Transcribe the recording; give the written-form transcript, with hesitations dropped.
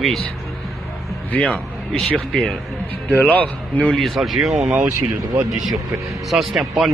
Vient usurper de l'art, nous les Algériens, on a aussi le droit d'usurper. Ça, c'est un.